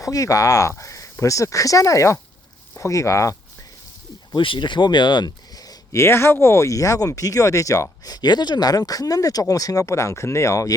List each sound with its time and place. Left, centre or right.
0.0 s speech: left
4.3 s speech: left
6.0 s speech: left